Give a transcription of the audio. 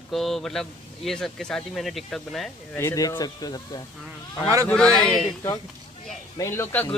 को मतलब ये सब के साथ ही मैंने टिकटॉक बनाया। ये देख सकते हो सबका। हमारा गुरु है टिकटॉक। मैं इन लोग का।